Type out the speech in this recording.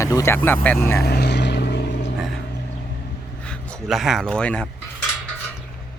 ดูจากหน้าแปลนเนี่ย คู่ละ500นะครับ